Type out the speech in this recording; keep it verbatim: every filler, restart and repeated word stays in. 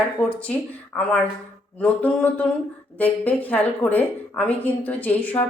করছি। আমার নতুন নতুন দেখবে খেয়াল করে, আমি কিন্তু যেই সব।